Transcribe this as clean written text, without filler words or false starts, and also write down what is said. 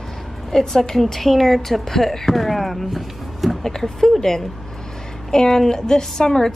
It's a container to put her like her food in. And this summer